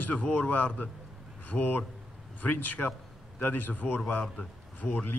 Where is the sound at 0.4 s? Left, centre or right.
Left.